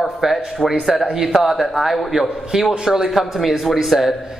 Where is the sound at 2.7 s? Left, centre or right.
Centre.